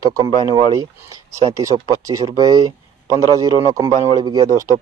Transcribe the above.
Combine वाली 3725 रुपये। 1509 combine वाली बिकी है दोस्तों।